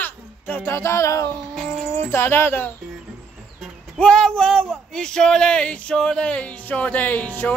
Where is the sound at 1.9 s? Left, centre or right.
Left.